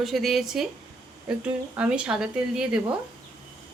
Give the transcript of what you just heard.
বসে দিয়েছি, একটু আমি সাদা তেল দিয়ে দেব।